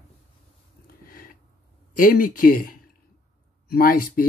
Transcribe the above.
MQ mais P.